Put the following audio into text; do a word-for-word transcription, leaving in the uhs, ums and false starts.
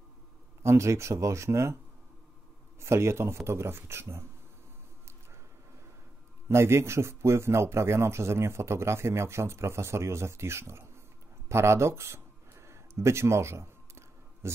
Andrzej Przewoźny, felieton fotograficzny. Największy wpływ na uprawianą przeze mnie fotografię miał ksiądz profesor Józef Tischner. Paradoks? Być może.